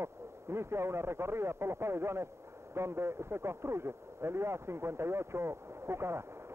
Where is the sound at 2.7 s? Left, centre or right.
Right.